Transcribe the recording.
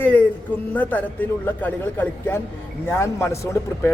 ഏൽക്കുന്ന തരത്തിലുള്ള കളികൾ കളിക്കാൻ ഞാൻ മനസ്സുകൊണ്ട് പ്രിപ്പയർ.